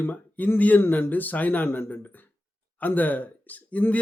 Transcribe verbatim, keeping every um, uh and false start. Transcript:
Indian நண்டு, China நண்டு. அந்த இந்திய.